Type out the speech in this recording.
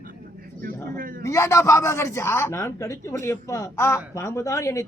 நீ ஏன்டா பாம்பை கடிச்ச? நான் கடிக்கவில்லை அப்பா, பாம்புதான் என்னை.